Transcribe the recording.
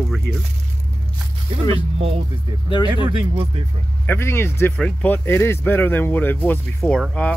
Over here. Even the mold is different. Everything was different. Everything is different, but it is better than what it was before.